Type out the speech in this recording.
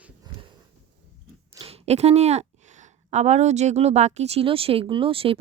এখানে আবারও যেগুলো বাকি ছিল সেগুলো সেই।